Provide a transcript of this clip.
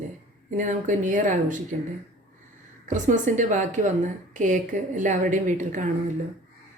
ഇനി നമുക്ക് new year ആഘോഷിക്കണ്ടേ? ക്രിസ്മസിന്റെ ബാക്കി വന്ന കേക്ക് എല്ലാവരുടെയും വീട്ടിൽ കാണുമല്ലോ.